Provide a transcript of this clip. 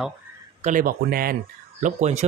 ก็เลยบอกคุณแนนรบกวนช่วย